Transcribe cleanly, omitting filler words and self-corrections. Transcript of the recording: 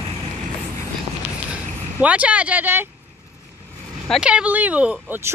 Watch out, JJ. I can't believe a